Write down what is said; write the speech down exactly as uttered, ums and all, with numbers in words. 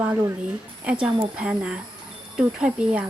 သွားလို့လေအဲကြောင့်မို့ဖမ်းတာ။သူထွက်ပြေးရ။